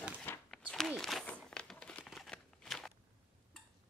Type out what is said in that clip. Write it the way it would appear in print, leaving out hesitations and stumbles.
Trees.